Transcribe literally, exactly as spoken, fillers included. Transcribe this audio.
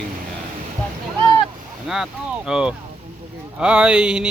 Yan. Angat. Oh. Ay, hini.